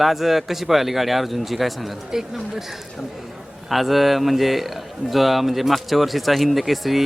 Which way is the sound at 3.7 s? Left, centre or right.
Centre.